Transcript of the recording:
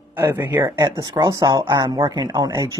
Over here at the scroll saw, I'm working on a